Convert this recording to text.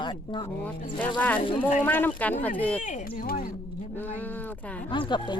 เนาะ แต่ว่าหมู่มานำกันพะถืก ค่ะ มันก็เป็น